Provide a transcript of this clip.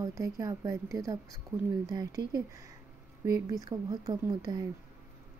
होता है कि आप पहनते हो तो आपको सुकून मिलता है, ठीक है। वेट भी इसका बहुत कम होता है।